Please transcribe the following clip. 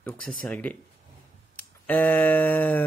Donc ça c'est réglé.